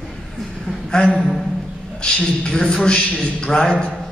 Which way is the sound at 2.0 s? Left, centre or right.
Centre.